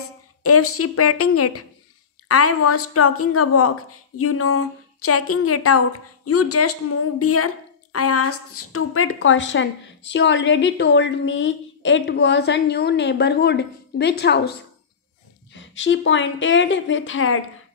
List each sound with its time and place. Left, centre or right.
0.4 s a woman's voice: left
15.5 s a woman's voice: left